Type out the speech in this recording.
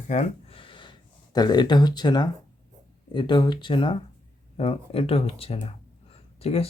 দেখেন, তাহলে এটা হচ্ছে না, এটা হচ্ছে না এবং এটা হচ্ছে না, ঠিক আছে।